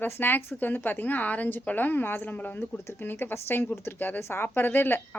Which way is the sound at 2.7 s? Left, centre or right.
Left.